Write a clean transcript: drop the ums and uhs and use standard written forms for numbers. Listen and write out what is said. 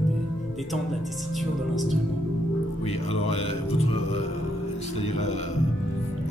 D'étendre la tessiture de l'instrument. Oui, alors, c'est-à-dire.